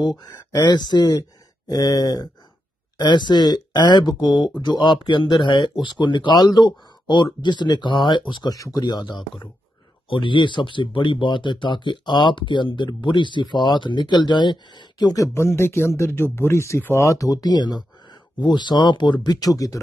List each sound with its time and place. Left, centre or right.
0.2 s speech: left
3.0 s speech: left
8.5 s speech: left
8.8 s speech: left
10.0 s speech: left
15.3 s speech: left
19.4 s speech: left